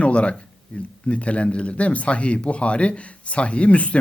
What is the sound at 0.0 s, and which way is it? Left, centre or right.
Speech, left.